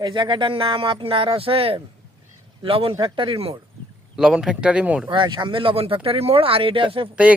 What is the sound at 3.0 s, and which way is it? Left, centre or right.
Speech, right.